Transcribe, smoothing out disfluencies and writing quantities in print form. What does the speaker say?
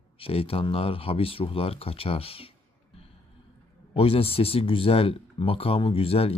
Şeytanlar, habis ruhlar kaçar. O yüzden sesi güzel, makamı güzel.